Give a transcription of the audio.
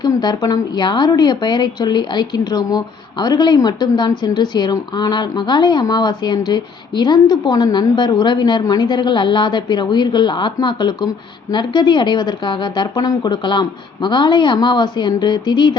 தர்ப்பணம் யாருடைய பெயரை சொல்லி அளிக்கின்றோமோ அவர்களை மட்டும்தான் சென்று சேரும். ஆனால் மகாலய அமாவாசை அன்று இறந்து போன நண்பர், உறவினர், மனிதர்கள் அல்லாத பிற உயிர்கள், ஆத்மாக்களுக்கும் நற்கதி அடைவதற்காக தர்ப்பணம் கொடுக்கலாம். மகாலய அமாவாசை அன்று திதி.